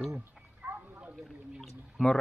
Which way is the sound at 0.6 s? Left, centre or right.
Right.